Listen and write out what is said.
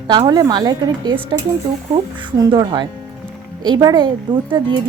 তাহলে মালাইকারির টেস্টটা কিন্তু খুব সুন্দর হয়। এইবারে দুধটা দিয়ে।